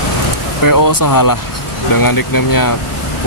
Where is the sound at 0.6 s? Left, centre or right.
Left.